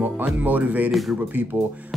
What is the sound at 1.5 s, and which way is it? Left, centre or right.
Speech, right.